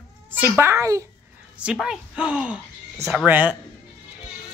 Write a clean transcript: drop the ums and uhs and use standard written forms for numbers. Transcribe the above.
Say bye. Say bye. Is that red?